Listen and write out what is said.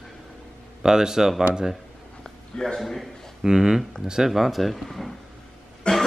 By themselves, Vontae. You asking me? Mm-hmm. I said Vontae.